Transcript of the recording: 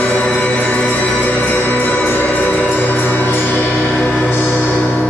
(no speech)